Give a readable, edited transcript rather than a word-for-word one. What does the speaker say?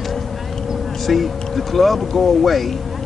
See, the club will go away.